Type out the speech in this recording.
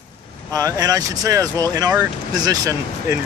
And I should say as well, in our position in